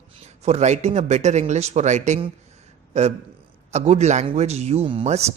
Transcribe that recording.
For writing a better English, for writing a good language, you must